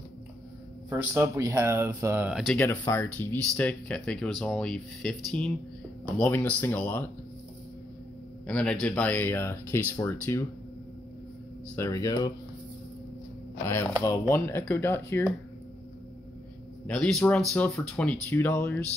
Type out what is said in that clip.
First up, we have, I did get a Fire TV stick. I think it was only 15. I'm loving this thing a lot. And then I did buy a case for it too. So there we go. I have one Echo Dot here. Now these were on sale for $22.